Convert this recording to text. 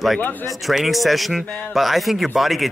like training session, but I think your body gets